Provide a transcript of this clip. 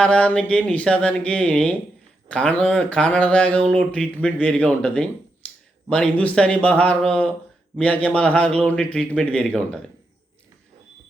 నిషాదానికి కానడ రాగంలో ట్రీట్మెంట్ వేరుగా ఉంటుంది. మన హిందుస్థానీ బహార్ మియాకే మల్హార్లో ఉండే ట్రీట్మెంట్ వేరుగా ఉంటుంది.